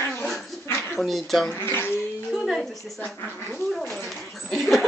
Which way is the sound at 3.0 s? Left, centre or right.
Left.